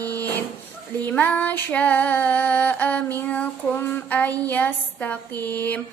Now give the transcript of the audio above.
Liman syaa minkum ayyastaqim.